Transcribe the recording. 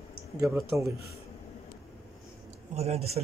قبل التنظيف. وهذا عندي.